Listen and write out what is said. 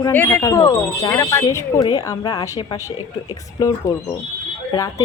পুরান ঢাকার মতন। চা শেষ করে আমরা আশেপাশে একটু এক্সপ্লোর করব। রাতে।